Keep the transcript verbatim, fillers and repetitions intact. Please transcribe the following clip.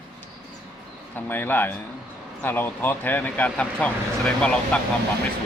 ทำไงล่ะ ถ้าเราท้อแท้ในการทำช่อง แสดงว่าเราตั้งความหวังไว้สูง